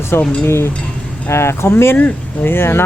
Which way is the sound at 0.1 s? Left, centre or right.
Left.